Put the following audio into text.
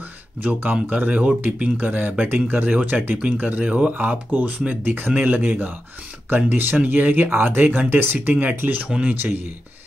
जो काम कर रहे हो, टिपिंग कर रहे हैं, बैटिंग कर रहे हो चाहे टिपिंग कर रहे हो, आपको उसमें दिखने लगेगा। कंडीशन ये है कि आधे घंटे sitting at least होनी चाहिए।